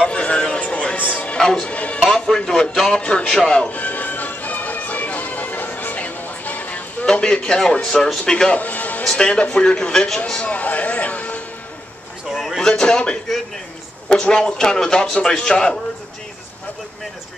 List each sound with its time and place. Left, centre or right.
0.1 s music: left
1.3 s music: centre
2.0 s a man's voice: centre
3.6 s music: left
7.1 s a man's voice: centre
8.5 s music: left
9.0 s a man's voice: centre
10.4 s speech: left
12.4 s a sound: centre
12.6 s a man's voice: centre